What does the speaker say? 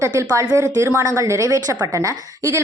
கூட்டத்தில் பல்வேறு தீர்மானங்கள் நிறைவேற்றப்பட்டன. இதில்.